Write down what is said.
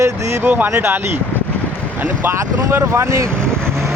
দিব পানি ঢালি, মানে বাথরুমের পানি।